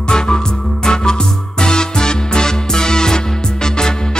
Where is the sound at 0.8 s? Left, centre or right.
Left.